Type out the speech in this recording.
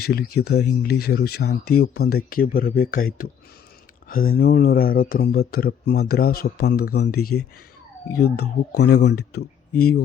ಸಿಲುಕಿದ ಇಂಗ್ಲಿಷರು ಶಾಂತಿ ಒಪ್ಪಂದಕ್ಕೆ ಬರಬೇಕಾಯಿತು. 1769ರ ಮದ್ರಾಸ್ ಒಪ್ಪಂದದೊಂದಿಗೆ ಯುದ್ಧವು ಕೊನೆಗೊಂಡಿತು. ಈ.